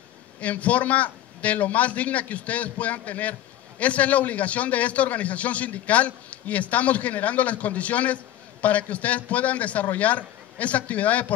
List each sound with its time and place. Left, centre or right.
0.4 s a man's voice: left